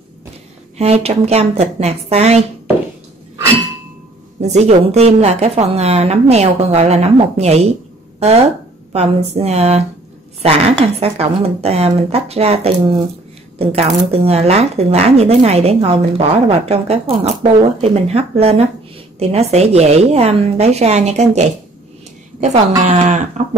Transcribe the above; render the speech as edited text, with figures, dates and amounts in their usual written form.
200g thịt nạc xay. Mình sử dụng thêm là cái phần nấm mèo, còn gọi là nấm mộc nhĩ, ớt và mình sả cộng mình tách ra từng cọng, từng lá như thế này để hồi mình bỏ vào trong cái phần ốc bu á, khi mình hấp lên á thì nó sẽ dễ lấy ra nha các anh chị. Cái phần ốc.